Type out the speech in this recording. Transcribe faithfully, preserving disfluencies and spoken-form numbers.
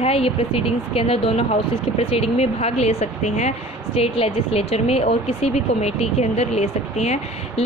है। ये प्रोसीडिंग्स के अंदर दोनों हाउसेस की प्रोसीडिंग में भाग ले सकते हैं स्टेट लेजिस्लेचर में और किसी भी कमेटी के अंदर ले सकते हैं।